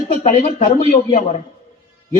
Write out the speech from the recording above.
அடுத்த தலைவர் கர்மயோகியா வரணும்.